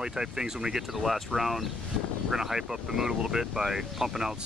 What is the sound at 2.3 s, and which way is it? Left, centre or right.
Speech, centre.